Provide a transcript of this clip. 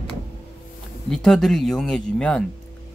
Retard를 이용해주면.